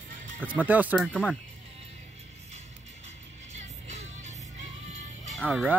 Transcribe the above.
It's Mateo's turn. Come on. All right.